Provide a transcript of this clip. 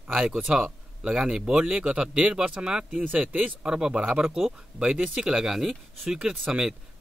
आएको छ। लगानी बोर्डले गत 1.5 वर्षमा 323 अर्ब बराबरको वैदेशिक लगानी स्वीकृत समेत।